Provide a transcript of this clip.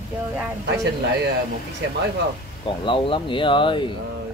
Chơi ai mà chơi. Tái sinh lại một chiếc xe mới phải không? Còn lâu lắm Nghĩa ơi.